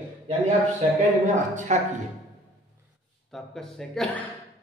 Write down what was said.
यानी आप सेकंड में अच्छा किए तो आपका सेकंड।